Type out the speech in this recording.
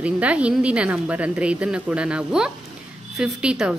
ಹಿಂದಿನ ನಂಬರ್ ಅಂದರೆ ಇದನ್ನು ಕೂಡ ನಾವು 50,000.